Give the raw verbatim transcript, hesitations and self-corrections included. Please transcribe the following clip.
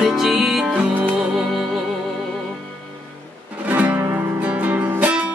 Derechito.